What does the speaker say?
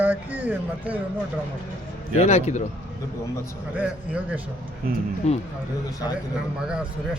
ಹಾಕಿ ಮತ್ತೆ ಇವನು ಡ್ರಾ ಮಾಡ್ತಾರೆ. ಏನು ಹಾಕಿದ್ರು? ದುಡ್ಡು 9,000. ಅದೇ ಯೋಗೇಶ್. ಅದೇ ನನ್ನ ಮಗ ಸುರೇಶ್.